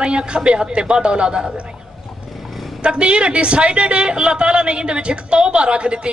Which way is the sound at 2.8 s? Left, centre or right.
Right.